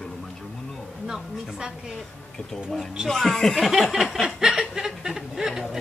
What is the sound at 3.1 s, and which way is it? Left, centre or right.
Speech, centre.